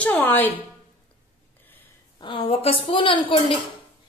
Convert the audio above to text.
Oil ఒక spoon అనుకోండి.